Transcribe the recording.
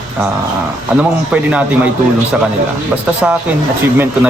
Ano mang pwede nating maitulong sa kanila. Basta sa akin, achievement ko na.